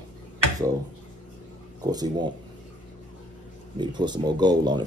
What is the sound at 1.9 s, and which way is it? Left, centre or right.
Speech, centre.